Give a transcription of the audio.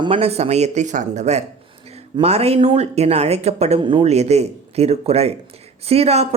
சமண சமயத்தை சார்ந்தவர். மறைநூல் என அழைக்கப்படும் நூல் எது? திருக்குறள்.